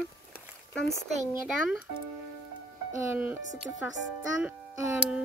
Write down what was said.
Man stänger den. Sätter fast den.